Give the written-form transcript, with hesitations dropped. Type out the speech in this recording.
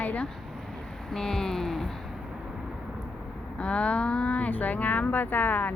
เนาะ นี่ เอ้ย สวยงามบ่จ้า